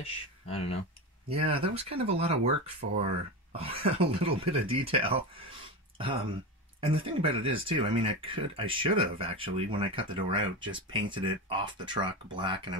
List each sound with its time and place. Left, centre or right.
0.0 s speech: centre
1.3 s speech: centre
6.8 s speech: centre